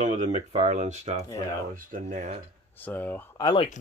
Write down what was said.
Some of the McFarlane stuff when I was in that. So I liked.